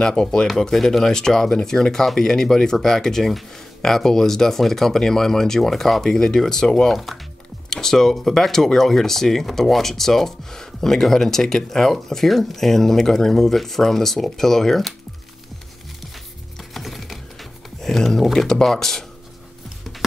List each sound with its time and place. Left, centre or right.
0.0 s speech: centre
16.7 s computer keyboard: centre
18.5 s speech: centre